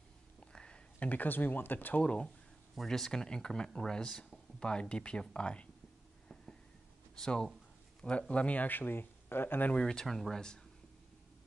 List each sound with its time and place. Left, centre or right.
0.5 s speech: centre; by 2.0 s left
2.7 s speech: centre
7.2 s speech: centre; by 9.8 s left
9.8 s speech: centre